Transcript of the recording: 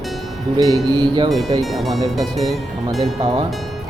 দূরে এগিয়ে যাও, এটাই আমাদের কাছে আমাদের পাওয়া।